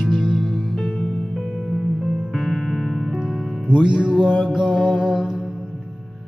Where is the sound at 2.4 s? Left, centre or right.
Centre.